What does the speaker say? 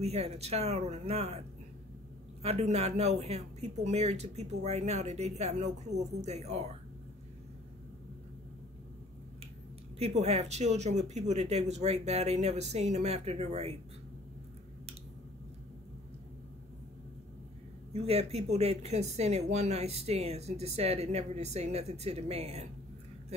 We had a child or not. I do not know him. People married to people right now that they have no clue of who they are. People have children with people that they was raped by. They never seen them after the rape. You got people that consented one night stands and decided never to say nothing to the man.